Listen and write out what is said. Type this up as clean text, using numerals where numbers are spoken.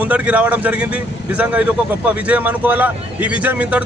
ముందడికి రావడం జరిగింది. నిజంగా ఇది ఒక గొప్ప విజయం అనుకోవాలా. ఈ విజయం ఇంతటి.